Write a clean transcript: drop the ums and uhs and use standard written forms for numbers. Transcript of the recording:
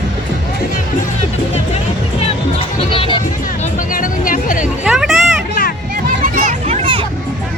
എവിടെ?